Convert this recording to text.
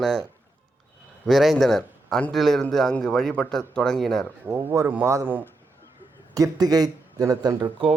விரைந்தனர். அன்றிலிருந்து அங்கு வழிபடத் தொடங்கினர். ஒவ்வொரு மாதமும் கிருத்திகை தினத்தன்று.